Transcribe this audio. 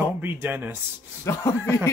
Don't be Dennis. Don't be.